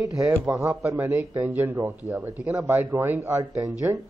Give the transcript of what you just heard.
है वहां पर मैंने एक टेंजेंट ड्रॉ किया हुआ है, ठीक है ना। By drawing are tangent.